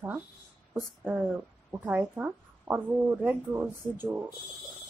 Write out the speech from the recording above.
था उस उठाया था और वो रेड रोज़ जो।